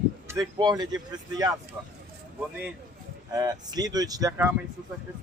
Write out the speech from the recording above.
Цих поглядів християнства. Вони слідують шляхами Ісуса Христа.